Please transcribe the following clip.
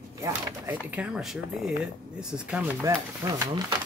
Yeah, I hit the camera, sure did. This is coming back from.